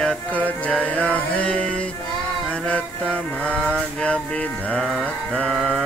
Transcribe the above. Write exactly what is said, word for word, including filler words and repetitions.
जय हे भारत भाग्य विधाता।